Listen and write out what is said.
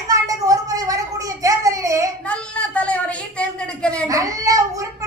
ஆண்டுக்கு ஒரு முறை வரக்கூடிய தேர்தலிலே நல்ல தலைவரை தேர்ந்தெடுக்க வேண்டும். நல்ல உறுப்பினர்.